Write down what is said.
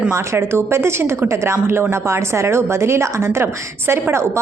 మాట్లాడుతూ పెద్ద చింతకుంట గ్రామంలో ఉన్న పాఠశాలలో బదిలీల అనంతరం సరిపడా